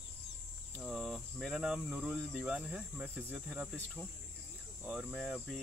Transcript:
मेरा नाम नूरुल दीवान है, मैं फिजियोथेरापिस्ट हूँ और मैं अभी